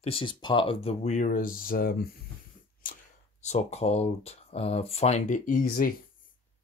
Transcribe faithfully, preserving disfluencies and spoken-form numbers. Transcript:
This is part of the Wera's um, so-called uh, Find It Easy.